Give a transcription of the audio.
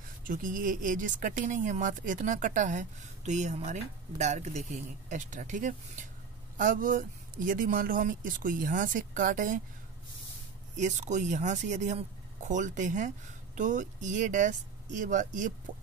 क्योंकि ये एजेस कटे नहीं है, मात्र इतना कटा है, तो ये हमारे डार्क दिखेंगे एक्स्ट्रा, ठीक है। अब यदि मान लो हम इसको यहाँ से काटें, इसको यहाँ से यदि हम खोलते हैं तो ये डैश ये।